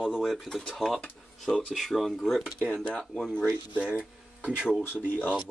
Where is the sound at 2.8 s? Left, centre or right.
Left.